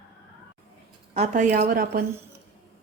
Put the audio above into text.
आता यावर आपण.